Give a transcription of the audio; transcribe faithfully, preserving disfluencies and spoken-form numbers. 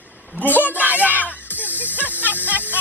Gumaya!